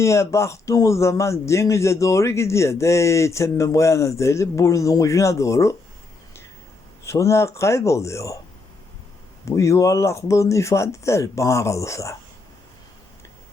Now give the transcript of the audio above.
Baktığınız zaman denize doğru gidiyor. Deyten bu yana değil, burnun ucuna doğru. Sonra kayboluyor. Bu yuvarlaklığını ifade eder bana kalırsa.